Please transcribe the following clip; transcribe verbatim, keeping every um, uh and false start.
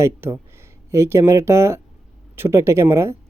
দায়িত্ব। এই ক্যামেরাটা ছোট একটা ক্যামেরা।